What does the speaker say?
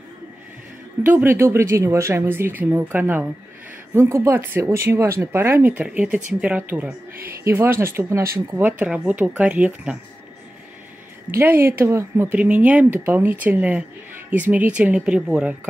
Добрый-добрый день, уважаемые зрители моего канала. В инкубации очень важный параметр – это температура. И важно, чтобы наш инкубатор работал корректно. Для этого мы применяем дополнительные измерительные приборы.